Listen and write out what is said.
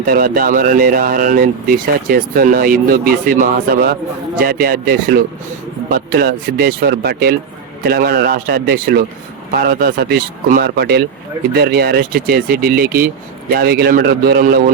వద్ద అమర నిరాహార దీక్ష చేస్తున్న హిందూ బీసీ మహాసభ జాతీయ అధ్యక్షులు బత్తుల సిద్ధేశ్వర్ పటేల్, తెలంగాణ రాష్ట్ర అధ్యక్షులు పార్వత సతీష్ కుమార్ పటేల్ ఇద్దరిని అరెస్టు చేసి ఢిల్లీకి 50 కిలోమీటర్ల దూరంలో.